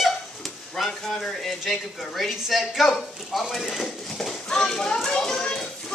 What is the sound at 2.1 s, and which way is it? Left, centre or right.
Speech, centre.